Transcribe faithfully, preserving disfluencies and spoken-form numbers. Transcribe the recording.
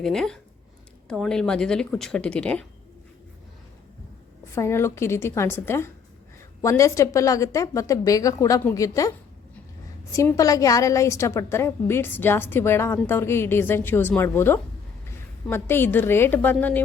ಇದ್ದೀನಿ. ತೊಗೊಂಡು ಇಲ್ಲಿ ಮಧ್ಯದಲ್ಲಿ ಕುಚ್ಚು ಕಟ್ಟಿದ್ದೀನಿ. ಫೈನಲ್ ಲುಕ್ ಈ ರೀತಿ ಕಾಣಿಸುತ್ತೆ. ಒಂದೇ ಸ್ಟೆಪ್ಪಲ್ಲಿ ಆಗುತ್ತೆ ಮತ್ತು ಬೇಗ ಕೂಡ ಮುಗಿಯುತ್ತೆ. ಸಿಂಪಲಾಗಿ ಯಾರೆಲ್ಲ ಇಷ್ಟಪಡ್ತಾರೆ, ಬೀಡ್ಸ್ ಜಾಸ್ತಿ ಬೇಡ ಅಂಥವ್ರಿಗೆ ಈ ಡಿಸೈನ್ ಚೂಸ್ ಮಾಡ್ಬೋದು. ಮತ್ತು ಇದ್ರ ರೇಟ್ ಬಂದು ನೀವು.